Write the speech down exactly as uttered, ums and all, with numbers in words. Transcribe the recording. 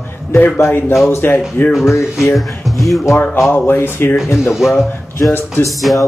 Everybody knows that you're here. You are always here in the world just to sell.